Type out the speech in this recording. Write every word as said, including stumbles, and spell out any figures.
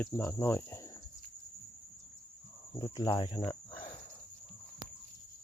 หมากน้อย รุดลายขนาด